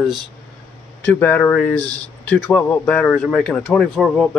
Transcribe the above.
Two batteries, two 12-volt batteries are making a 24-volt